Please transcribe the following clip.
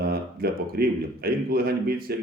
для покрівлі, а інколи ганьбиться як